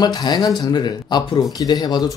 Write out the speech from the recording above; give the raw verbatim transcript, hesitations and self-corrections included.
정말 다양한 장르를 앞으로 기대해봐도.